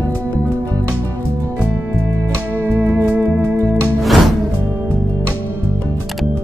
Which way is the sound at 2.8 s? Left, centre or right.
Right.